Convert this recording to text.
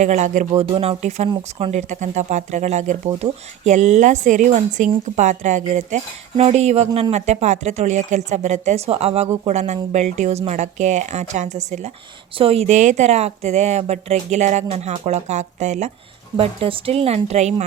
ಗಳಾಗಿರ್ಬೋದು, ನಾವು ಟಿಫನ್ ಮುಗಿಸ್ಕೊಂಡಿರ್ತಕ್ಕಂಥ ಪಾತ್ರೆಗಳಾಗಿರ್ಬೋದು, ಎಲ್ಲ ಸೇರಿ ಒಂದು ಸಿಂಕ್ ಪಾತ್ರೆ ಆಗಿರುತ್ತೆ. ನೋಡಿ, ಇವಾಗ ನಾನು ಮತ್ತೆ ಪಾತ್ರೆ ತೊಳೆಯೋ ಕೆಲಸ ಬರುತ್ತೆ. ಸೊ ಅವಾಗೂ ಕೂಡ ನಂಗೆ ಬೆಲ್ಟ್ ಯೂಸ್ ಮಾಡೋಕ್ಕೆ ಚಾನ್ಸಸ್ ಇಲ್ಲ. ಸೊ ಇದೇ ಥರ ಆಗ್ತಿದೆ. ಬಟ್ ರೆಗ್ಯುಲರಾಗಿ ನಾನು ಹಾಕೊಳ್ಳೋಕೆ ಆಗ್ತಾಯಿಲ್ಲ. ಬಟ್ ಸ್ಟಿಲ್ ನಾನು ಟ್ರೈ.